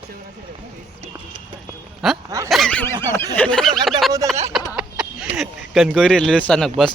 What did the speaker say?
हा, कणकवली रेल्वे स्थानक, बस.